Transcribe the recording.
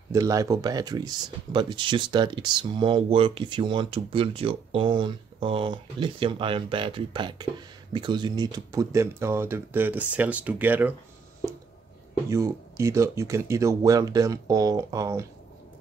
The LiPo batteries, but it's just that it's more work if you want to build your own lithium ion battery pack, because you need to put them the cells together. You can either weld them or